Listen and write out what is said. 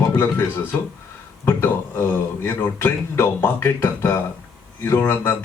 Popular faces, but ಏನು trend market ಅಂತ ಇರೋಣ.